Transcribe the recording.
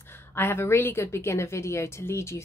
I have a really good beginner video to lead you